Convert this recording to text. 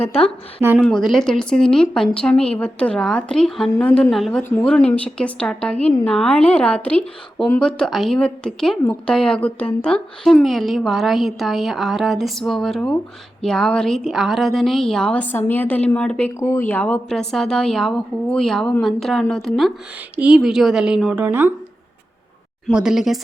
ನಾನು ಮೊದಲೇ ತಿಳಿಸಿದ್ದೀನಿ, ಪಂಚಮಿ ಇವತ್ತು ರಾತ್ರಿ 11:43 ನಿಮಿಷಕ್ಕೆ ಸ್ಟಾರ್ಟ್ ಆಗಿ ನಾಳೆ ರಾತ್ರಿ 9:50ಕ್ಕೆ ಮುಕ್ತಾಯ ಆಗುತ್ತೆ ಅಂತ. ಪಂಚಮಿಯಲ್ಲಿ ವಾರಾಹಿ ತಾಯಿಯ ಆರಾಧಿಸುವವರು ಯಾವ ರೀತಿ ಆರಾಧನೆ, ಯಾವ ಸಮಯದಲ್ಲಿ ಮಾಡಬೇಕು, ಯಾವ ಪ್ರಸಾದ, ಯಾವ ಹೂವು, ಯಾವ ಮಂತ್ರ ಅನ್ನೋದನ್ನು ಈ ವಿಡಿಯೋದಲ್ಲಿ ನೋಡೋಣ. ಮೊದಲಿಗೆ.